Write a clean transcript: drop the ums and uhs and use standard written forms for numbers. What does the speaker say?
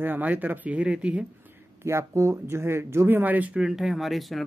हमारी तरफ से यही रहती है कि आपको जो है, जो भी हमारे स्टूडेंट हैं हमारे इस चैनल।